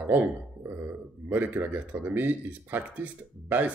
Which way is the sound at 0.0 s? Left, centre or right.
Right.